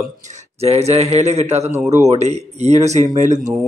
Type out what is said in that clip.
ജയ ജയ ഹേല് കിട്ടാത്ത 100 കോടി ഈ ഒരു സിനിമയിൽ.